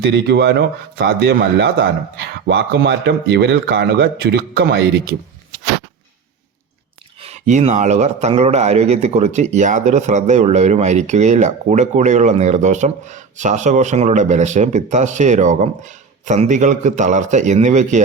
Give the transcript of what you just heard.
തിരിക്കുവാനോ സാധ്യമല്ല താനും. വാക്കുമാറ്റം ഇവരിൽ കാണുക ചുരുക്കമായിരിക്കും. ഈ നാളുകാർ തങ്ങളുടെ ആരോഗ്യത്തെക്കുറിച്ച് യാതൊരു ശ്രദ്ധയുള്ളവരുമായിരിക്കുകയില്ല. കൂടെ കൂടെയുള്ള നീർദോഷം, ശ്വാസകോശങ്ങളുടെ ബലക്ഷയം, പിത്താശയ രോഗം, സന്ധികൾക്ക് തളർച്ച എന്നിവയ്ക്ക്.